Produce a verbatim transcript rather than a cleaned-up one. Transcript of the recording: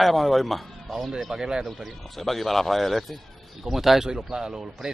Para dónde va a ir más? ¿Para dónde? ¿Para qué playa te gustaría? No sé, para aquí, para la playa del Este. ¿Y cómo está eso y los, los, los precios?